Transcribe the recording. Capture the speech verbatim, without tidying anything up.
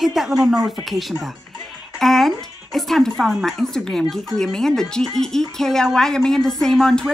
Hit that little notification bell. And it's time to follow my Instagram, Geekly Amanda, G E E K L Y Amanda, same on Twitter.